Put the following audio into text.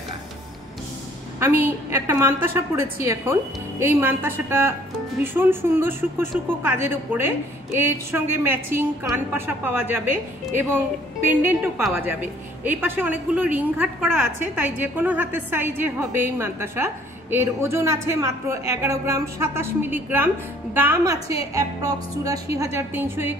আমি একটা মান্তাসা পরেছি এখন। এই মান্তাসাটা ভীষণ সুন্দর সূক্ষ্ম সূক্ষ্ম কাজের উপরে, এর সঙ্গে ম্যাচিং কান পাশা পাওয়া যাবে এবং পেন্ডেন্টও পাওয়া যাবে। এই পাশে অনেকগুলো রিংঘাট করা আছে, তাই যে কোনো হাতের সাইজে হবে এই মান্তাসা। এর ওজন আছে মাত্র 11 গ্রাম 27 মিলিগ্রাম, দাম আছে অ্যাপ্রক্স 84,300।